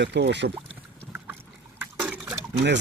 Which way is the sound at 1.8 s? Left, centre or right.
Centre.